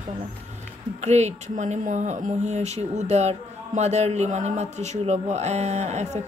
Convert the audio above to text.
Great মানে মহীয়সী, উদার। মাদারলি মানে মাতৃসুলভ।